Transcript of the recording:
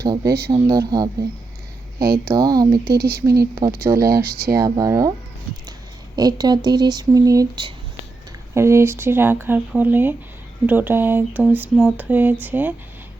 হবে, সুন্দর হবে। এই তো আমি 30 মিনিট পর চলে আসছি আবারও। এটা 30 মিনিট রেস্টে রাখার ফলে ডোটা একদম স্মুথ হয়েছে।